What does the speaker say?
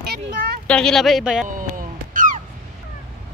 Lagi labi iba ya.